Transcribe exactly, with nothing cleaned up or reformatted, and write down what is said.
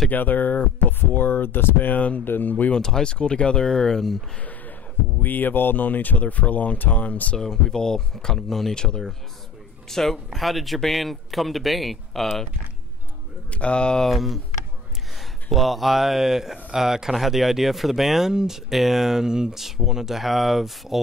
Together before this band, and we went to high school together, and we have all known each other for a long time, so we've all kind of known each other. So, how did your band come to be? Uh, um, well, I uh, kind of had the idea for the band and wanted to have a